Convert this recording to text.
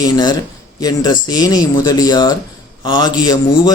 என்ற சேனை முதலியார் ஆகிய மூவர்.